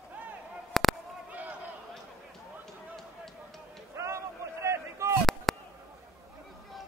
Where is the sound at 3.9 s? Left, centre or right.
Right.